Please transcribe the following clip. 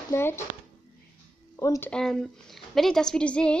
Fortnite. Und wenn ihr das Video seht,